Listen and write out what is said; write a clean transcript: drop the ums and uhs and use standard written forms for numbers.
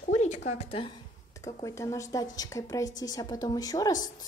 Курить как-то, какой-то наждачкой пройтись, а потом еще раз.